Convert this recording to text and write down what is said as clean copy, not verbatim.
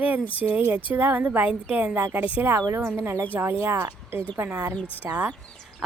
இருந்துச்சு. எச்சு தான் வந்து பயந்துகிட்டே இருந்தா. கடைசியில் அவளும் வந்து நல்லா ஜாலியாக இது பண்ண ஆரம்பிச்சிட்டா.